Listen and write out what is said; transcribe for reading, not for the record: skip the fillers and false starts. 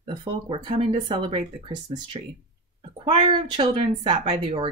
The folk were coming to celebrate the Christmas tree. A choir of children sat by the organ.